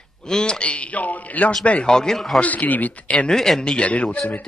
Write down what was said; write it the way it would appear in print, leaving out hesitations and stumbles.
Lars Berghagen har skrivit ännu en nyare låt som heter